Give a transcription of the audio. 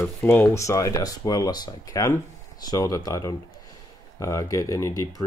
Flow side as well as I can, so that I don't get any debris.